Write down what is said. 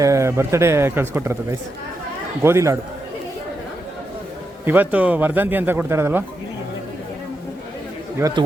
Birthday ಕಳ್ಸ್ಕೊಟ್ಟಿರೋದು guys, ಗೋಧಿ ಲಾಡು. ಇವತ್ತು ವರ್ಧಂತಿ ಅಂತ ಕೊಡ್ತಾ ಇರೋದಲ್ವ ಇವತ್ತು.